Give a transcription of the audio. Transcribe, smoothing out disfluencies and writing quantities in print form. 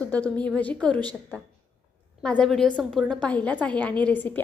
सुद्धा तुम्ही ही भजी करू शकता. माझा व्हिडिओ संपूर्ण पाहिलाच आहे आणि रेसिपी.